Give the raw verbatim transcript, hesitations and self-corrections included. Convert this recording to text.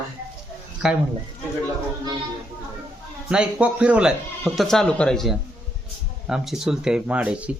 काय म्हणला? नाही, कॉक फिरवलाय, फक्त चालू करायची. आमची चुलती आहे माड्याची.